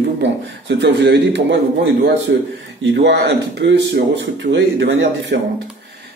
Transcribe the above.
Vauban. Comme je vous avais dit, pour moi, Vauban, il doit un petit peu se restructurer de manière différente.